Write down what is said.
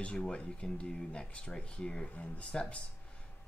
You what you can do next right here in the steps.